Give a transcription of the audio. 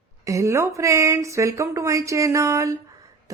Hello friends, welcome to my channel.